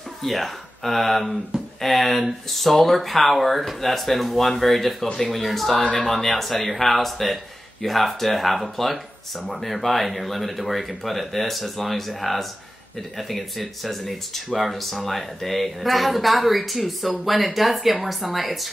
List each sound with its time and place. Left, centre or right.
0.2 s speech: centre